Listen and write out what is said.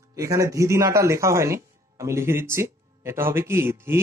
এখানে ধি দিনাটা লেখা হয়নি, আমি লিখে দিচ্ছি। এটা হবে কি? ধি।